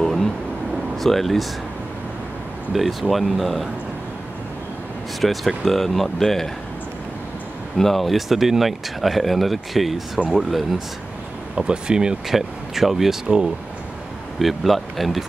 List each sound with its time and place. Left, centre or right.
0.0 s vehicle: centre
0.9 s speech: centre
2.7 s speech: centre
5.2 s speech: centre
7.7 s speech: centre
11.5 s speech: centre
12.4 s speech: centre
14.4 s speech: centre